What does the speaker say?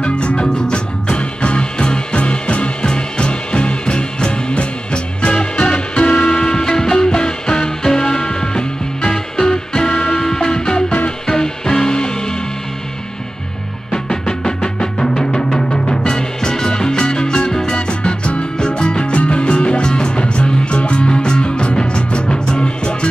(no speech)